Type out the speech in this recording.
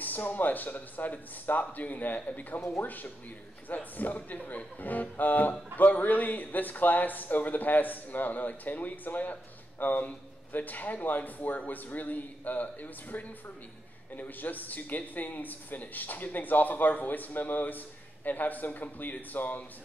So much that I decided to stop doing that and become a worship leader, because that's so different. But really, this class over the past, I don't know, like 10 weeks, something like that, the tagline for it was really, it was written for me, and it was just to get things finished, to get things off of our voice memos and have some completed songs.